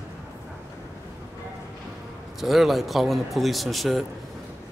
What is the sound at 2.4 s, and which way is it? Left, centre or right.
Speech, centre.